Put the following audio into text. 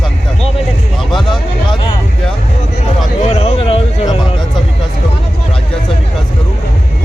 सांगतात, आम्हाला का निवडून द्या, तर आम्ही त्या भागाचा विकास करू, राज्याचा विकास करू.